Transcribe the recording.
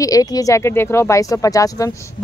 एक ये जैकेट देख रहे हो 2250 रुपये।